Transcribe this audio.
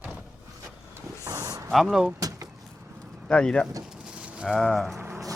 Am lo. Da ni da.